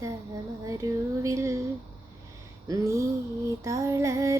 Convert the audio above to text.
നീ തള.